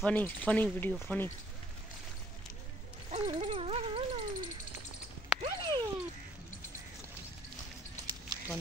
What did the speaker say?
Funny, funny video, funny.